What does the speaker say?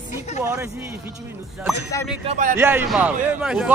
5 horas e 20 minutos já. E aí, Malo? O